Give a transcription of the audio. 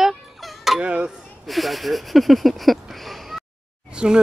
Yeah, that's accurate. As soon